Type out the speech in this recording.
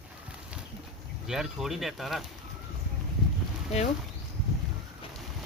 ઝેર છોડી દે તરત. એવું.